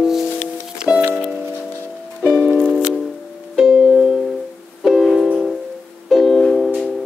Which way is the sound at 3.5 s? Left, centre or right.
Centre.